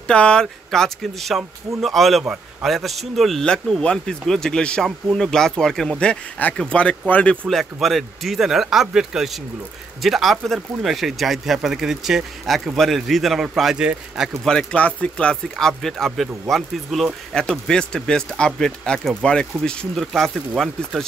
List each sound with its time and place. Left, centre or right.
0.0 s speech: centre
7.4 s speech: centre
14.4 s speech: centre
17.4 s speech: centre